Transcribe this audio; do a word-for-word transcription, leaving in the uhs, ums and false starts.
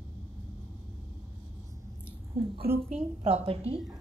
Grouping property.